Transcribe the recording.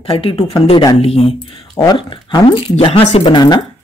32 फंदे डाल लिए हैं और हम यहाँ से बनाना।